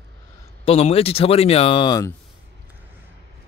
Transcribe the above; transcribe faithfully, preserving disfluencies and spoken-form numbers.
또 너무 일찍 쳐버리면.